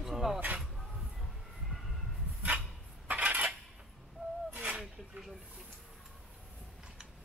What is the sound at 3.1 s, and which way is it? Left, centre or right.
Cutlery, right.